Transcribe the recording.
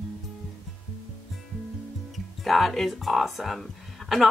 That is awesome. I'm not